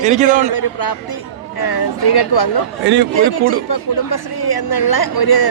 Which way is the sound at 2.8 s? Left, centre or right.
Right.